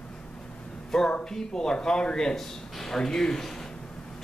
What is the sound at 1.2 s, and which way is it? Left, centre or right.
A man's voice, centre.